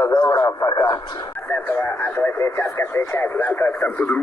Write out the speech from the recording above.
Добро, пока. От этого, от восьмидесятки отличается, да,